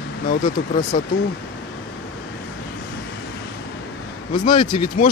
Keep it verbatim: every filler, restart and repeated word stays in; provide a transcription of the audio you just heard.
На вот эту красоту. Вы знаете, ведь можно